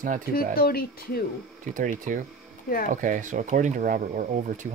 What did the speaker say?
Not too bad. 232. 232? Yeah. Okay, so according to Robert, we're over 200.